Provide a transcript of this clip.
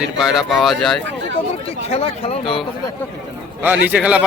পায়রা পাওয়া যায়। তো হ্যাঁ, নিচে খেলা।